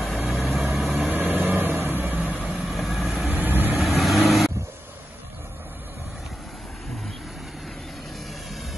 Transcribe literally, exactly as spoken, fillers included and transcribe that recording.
(no speech)